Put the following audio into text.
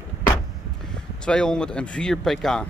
204 pk.